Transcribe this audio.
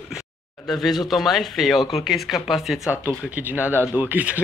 Cada vez eu tô mais feio, ó. Eu coloquei esse capacete, essa touca aqui de nadador aqui, tá